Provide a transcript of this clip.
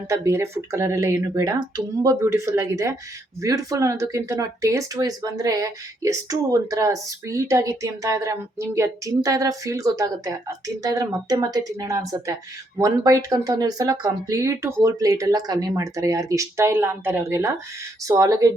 ಅಂತ ಬೇರೆ food colour ಎಲ್ಲ ಏನು ಬೇಡ. ತುಂಬ ಬ್ಯೂಟಿಫುಲ್ ಆಗಿದೆ. ಬ್ಯೂಟಿಫುಲ್ ಅನ್ನೋದಕ್ಕಿಂತ ಟೇಸ್ಟ್ ವೈಸ್ ಬಂದರೆ ಎಷ್ಟು ಒಂಥರ ಸ್ವೀಟಾಗಿ ತಿಂತಾ ಇದ್ರೆ, ನಿಮಗೆ ಅದು ತಿಂತಾ ಇದ್ರೆ ಫೀಲ್ ಗೊತ್ತಾಗುತ್ತೆ. ಅದು ತಿಂತಾ ಇದ್ರೆ ಮತ್ತೆ ಮತ್ತೆ ತಿನ್ನೋಣ ಅನ್ಸುತ್ತೆ. ಒನ್ ಬೈಟ್ಗಂತ ನಿಲ್ಸಲ್ಲ, ಕಂಪ್ಲೀಟ್ ಹೋಲ್ ಪ್ಲೇಟೆಲ್ಲ ಖಾಲಿ ಮಾಡ್ತಾರೆ. ಯಾರಿಗೆ ಇಷ್ಟ ಇಲ್ಲ ಅಂತಾರೆ ಅವ್ರಿಗೆಲ್ಲ. ಸೊ ಆಲೂಗೆಡ್ಡೆ.